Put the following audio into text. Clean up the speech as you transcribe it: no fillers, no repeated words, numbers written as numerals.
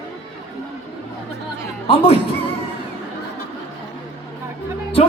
안 보인다.